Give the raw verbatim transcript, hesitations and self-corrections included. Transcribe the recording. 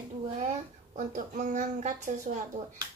Kedua, untuk mengangkat sesuatu.